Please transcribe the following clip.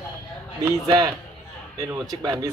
Pizza. Đây là một chiếc bàn.